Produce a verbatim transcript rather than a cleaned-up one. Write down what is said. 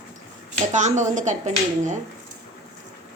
இந்த காம்பை வந்து கட் பண்ணிடுங்க.